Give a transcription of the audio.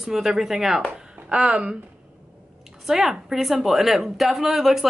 Smooth everything out. So yeah, pretty simple. And it definitely looks